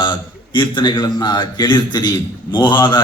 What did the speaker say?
ಕೀರ್ತನೆಗಳನ್ನು ಕೇಳಿರ್ತೀರಿ. ಮೋಹದ.